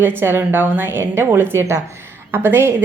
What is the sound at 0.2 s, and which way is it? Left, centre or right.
A woman's voice, right.